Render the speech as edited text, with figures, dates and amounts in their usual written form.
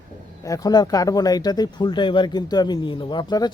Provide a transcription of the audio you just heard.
এখন আর কাটবো না, এটাতেই ফুলটা এবার কিন্তু আমি নিয়ে নেবো। আপনারা।